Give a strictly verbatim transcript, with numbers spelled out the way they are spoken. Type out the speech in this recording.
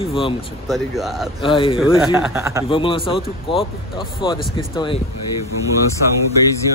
Vamos, tio. Tá ligado? Aí, hoje e vamos lançar outro copo, tá foda essa questão aí. Aí, vamos lançar um Uberzinho.